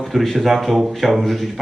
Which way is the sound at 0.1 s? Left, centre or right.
Centre.